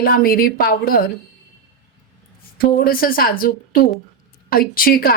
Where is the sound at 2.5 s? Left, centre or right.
Left.